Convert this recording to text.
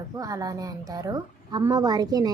అలానే అంటారు. అమ్మవారికి.